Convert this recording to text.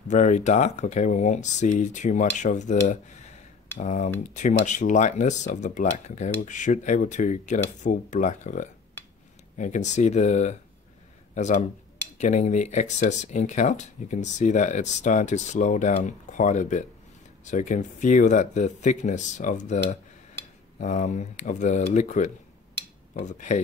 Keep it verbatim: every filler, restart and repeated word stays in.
very dark. Okay, we won't see too much of the um, too much lightness of the black. Okay, we should able to get a full black of it. And you can see the, as I'm getting the excess ink out, you can see that it's starting to slow down quite a bit. So you can feel that the thickness of the um, of the liquid, of the paste.